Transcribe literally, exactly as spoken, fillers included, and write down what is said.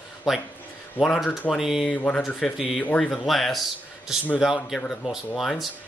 Like one hundred twenty, one hundred fifty, or even less to smooth out and get rid of most of the lines.